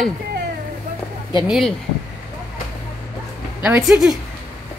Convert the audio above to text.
جميل. لما تيجي.